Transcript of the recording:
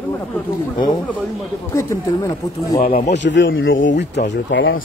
Hein? Voilà, moi je vais au numéro 8, hein. Je vais par là.